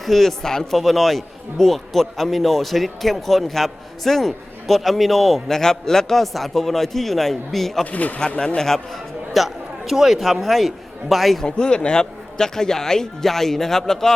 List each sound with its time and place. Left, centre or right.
0.0 s a man's voice: centre
7.9 s speech: left
8.4 s a man's voice: centre
9.3 s a man's voice: centre
11.4 s a man's voice: centre